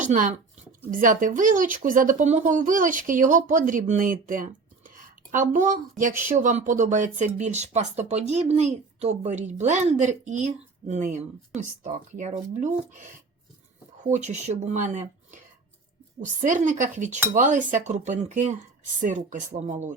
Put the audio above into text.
Можна взяти вилочку, за допомогою вилочки його подрібнити. Або, якщо вам подобається більш пастоподібний, то беріть блендер і ним. Ось так я роблю. Хочу, щоб у мене у сирниках відчувалися крупинки сиру кисломолочного.